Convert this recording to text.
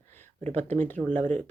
ഒരു 10 മിനിറ്റിനുള്ളിൽ അവർ.